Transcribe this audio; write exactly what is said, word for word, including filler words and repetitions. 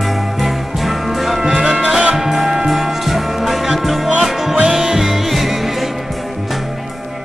I've had enough. I got to walk away.